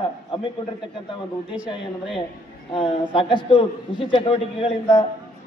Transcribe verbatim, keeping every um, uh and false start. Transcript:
ಹಮ್ಮಿಕೊಂಡಿರ್ತಕ್ಕಂಥ ಒಂದು ಉದ್ದೇಶ ಏನಂದ್ರೆ, ಆ, ಸಾಕಷ್ಟು ಕೃಷಿ ಚಟುವಟಿಕೆಗಳಿಂದ.